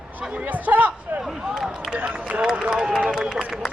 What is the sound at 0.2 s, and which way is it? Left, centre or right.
Speech, right.